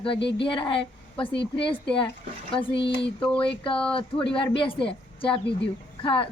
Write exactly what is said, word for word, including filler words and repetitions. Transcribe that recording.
વાગે ઘેર આવ્યા, પછી ફ્રેશ થયા, પછી તો એક થોડી વાર બેસે, ચા પીધું, ખા.